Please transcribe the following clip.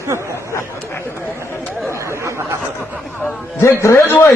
જે ક્રેઝ હોય.